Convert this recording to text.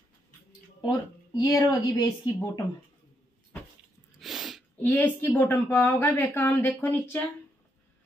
और ये रहेगी बे इसकी बॉटम, ये इसकी बॉटम पाओगा बे, काम देखो नीचे।